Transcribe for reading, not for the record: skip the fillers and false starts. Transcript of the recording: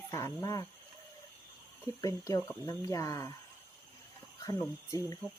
สานมาก ที่เป็นเกี่ยวกับน้ำยา ขนมจีนข้าว